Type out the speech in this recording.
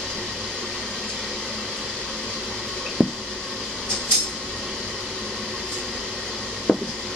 (no speech)